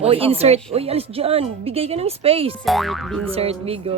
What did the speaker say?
Oy, insert. Oy, alis dyan. Bigay ka ng space. Insert Bigo.